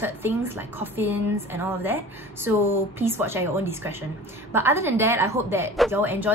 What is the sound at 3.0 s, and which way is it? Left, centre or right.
A woman's voice, centre.